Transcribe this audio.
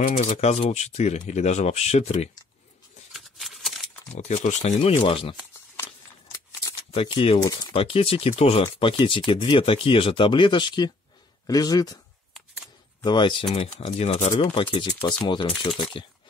Я заказывал 4 или даже вообще 3. Вот я точно не, ну неважно. Такие вот пакетики. Тоже в пакетике две такие же таблеточки лежит. Давайте мы один оторвем пакетик, посмотрим все-таки.